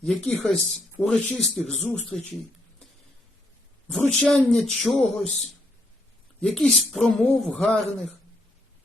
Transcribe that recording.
Якихось урочистих зустрічей, вручання чогось, якихось промов гарних.